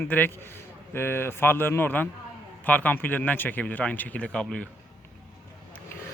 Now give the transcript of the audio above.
Direkt farlarını oradan park ampullerinden çekebilir aynı şekilde kabloyu.